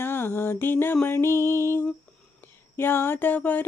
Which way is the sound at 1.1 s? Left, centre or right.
Left.